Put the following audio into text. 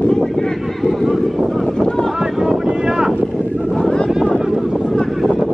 Hai, România!